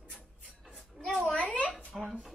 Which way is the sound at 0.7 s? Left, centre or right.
Centre.